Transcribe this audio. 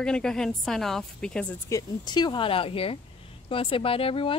We're going to go ahead and sign off because it's getting too hot out here. You want to say bye to everyone?